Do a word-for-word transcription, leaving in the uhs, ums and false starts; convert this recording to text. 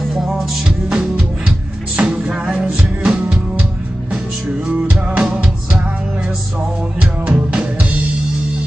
Want you to guide you through the darkness on your day.